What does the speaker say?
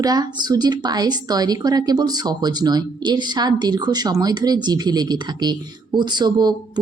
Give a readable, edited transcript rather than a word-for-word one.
সুজির পায়েস তৈরি করা কেবল সহজ নয়, এর স্বাদ দীর্ঘ সময় ধরে জিভে লেগে থাকে। উৎসব হোক।